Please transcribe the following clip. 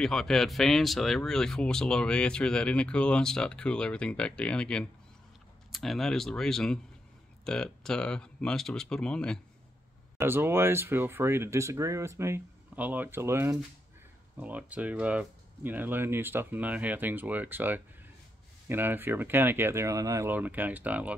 Pretty high powered fans, so they really force a lot of air through that intercooler and start to cool everything back down again. And that is the reason that most of us put them on there. As always, feel free to disagree with me. I like to learn. I like to you know, learn new stuff and know how things work. So, you know, if you're a mechanic out there, and I know a lot of mechanics don't like